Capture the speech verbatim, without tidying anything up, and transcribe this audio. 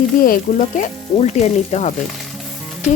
দিয়ে এগুলোকে উল্টিয়ে নিতে হবে। ঠিক।